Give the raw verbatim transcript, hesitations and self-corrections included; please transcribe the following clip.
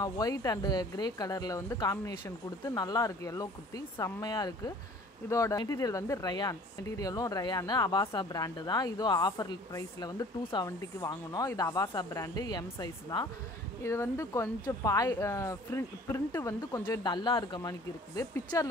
White and grey கலரில் வந்து combination கொடுத்து நல்லா இருக்குது. எல்லோ குர்த்தி செம்மையாக இருக்குது. இதோட மெட்டீரியல் வந்து ரயான் மெட்டீரியலும் ரயானு அவாசா பிராண்டு தான். இதுவும் ஆஃபர் ப்ரைஸில் வந்து டூ செவன்ட்டிக்கு வாங்கினோம். இது அவாசா brand, M size தான். இது வந்து கொஞ்சம் பாய் பிரிண்ட்டு வந்து கொஞ்சம் டல்லாக இருக்க மாதிரிக்கு இருக்குது. பிக்சரில்.